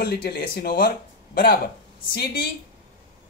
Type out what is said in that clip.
લીટી એટલે એસી નો વર્ગ બરાબર સીડી.